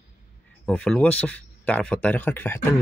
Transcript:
وفي الوصف تعرفوا الطريقة كيف حتى.